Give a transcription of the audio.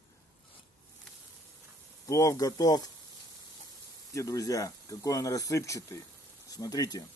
Плов готов. Друзья, какой он рассыпчатый. Смотрите.